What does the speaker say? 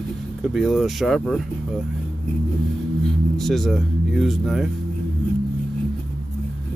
Could be a little sharper, but this is a used knife.